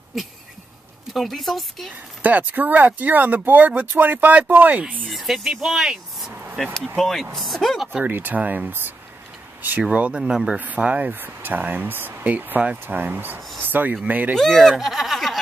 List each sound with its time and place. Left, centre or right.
1.1 s speech: centre
2.2 s speech: right
5.1 s speech: centre
7.9 s speech: right
13.6 s a sound: right
14.0 s speech: right
14.3 s speech: centre